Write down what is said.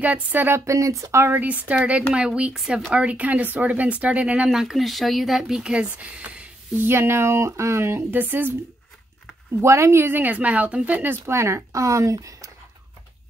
Got set up and it's already started. My weeks have already kind of sort of been started, and I'm not going to show you that because, you know, this is what I'm using as my health and fitness planner.